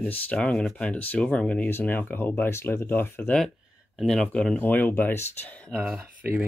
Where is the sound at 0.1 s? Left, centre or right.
Centre.